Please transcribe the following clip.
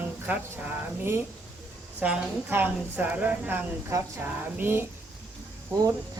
คัจฉามิ สังฆังสรณังคัจฉามิ พุท